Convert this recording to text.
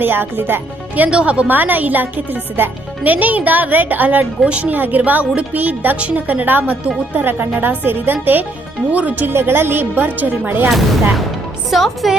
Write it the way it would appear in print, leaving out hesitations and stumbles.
ಮಳೆಯಾಗಲಿದೆ ಎಂದು ಹವಾಮಾನ ಇಲಾಖೆ ತಿಳಿಸಿದೆ. ನಿನ್ನೆಯಿಂದ ರೆಡ್ ಅಲರ್ಟ್ ಘೋಷಣೆಯಾಗಿರುವ ಉಡುಪಿ, ದಕ್ಷಿಣ ಕನ್ನಡ ಮತ್ತು ಉತ್ತರ ಕನ್ನಡ ಸೇರಿದಂತೆ ಮೂರು ಜಿಲ್ಲೆಗಳಲ್ಲಿ ಭರ್ಜರಿ ಮಳೆಯಾಗಲಿದೆ. ಸಾಫ್ಟ್ವೇರ್.